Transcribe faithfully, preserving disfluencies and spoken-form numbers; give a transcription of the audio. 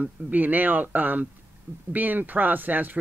Being, um, being processed for.